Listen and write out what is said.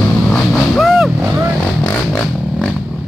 Woo!